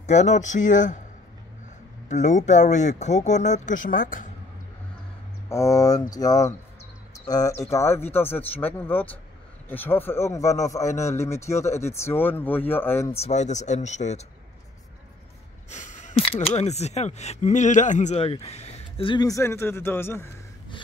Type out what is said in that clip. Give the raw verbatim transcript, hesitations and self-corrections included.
Gönrgy Blueberry Coconut Geschmack. Und ja, äh, egal wie das jetzt schmecken wird, ich hoffe irgendwann auf eine limitierte Edition, wo hier ein zweites N steht. Das ist eine sehr milde Ansage. Das ist übrigens seine dritte Dose.